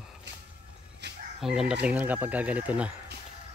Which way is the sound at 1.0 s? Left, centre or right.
Right.